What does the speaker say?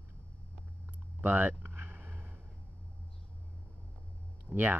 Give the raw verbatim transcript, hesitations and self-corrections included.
But yeah.